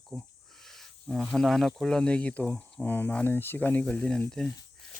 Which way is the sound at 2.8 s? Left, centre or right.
Left.